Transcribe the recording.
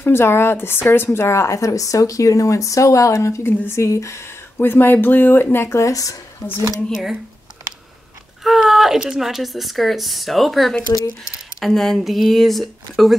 From Zara. This skirt is from Zara. I thought it was so cute and it went so well. I don't know if you can see with my blue necklace. I'll zoom in here. Ah, it just matches the skirt so perfectly. And then these over